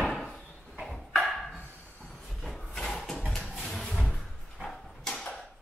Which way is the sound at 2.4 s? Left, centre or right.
Centre.